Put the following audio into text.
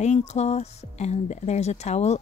Cloth, and there's a towel.